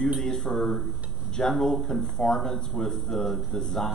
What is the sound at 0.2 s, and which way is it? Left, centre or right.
Speech, centre.